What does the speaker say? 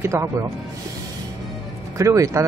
싶기도 하고요. 그리고 일단은.